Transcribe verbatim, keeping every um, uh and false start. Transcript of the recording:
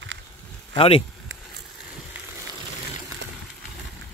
Howdy.